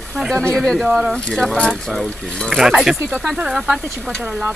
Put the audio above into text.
Madonna, io vi adoro. Ce la faccio. Grazie. Vabbè, c'è scritto 80 da una parte e 50 dall'altra.